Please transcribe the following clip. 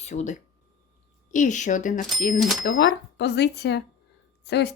Всюди. І ще один акційний товар, позиція. Це ось.